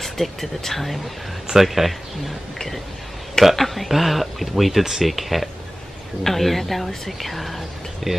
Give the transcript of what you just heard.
Stick to the time. It's okay. Not good. But we did see a cat. Oh yeah, that was a cat. Yeah.